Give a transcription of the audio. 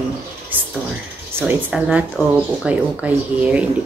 Store. So it's a lot of ukay-ukay here. Hindi.